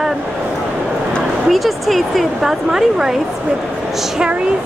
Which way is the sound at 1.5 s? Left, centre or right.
Centre.